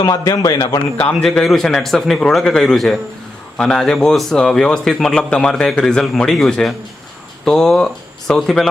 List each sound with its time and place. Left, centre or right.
0.0 s a man's voice: left
1.2 s a man's voice: centre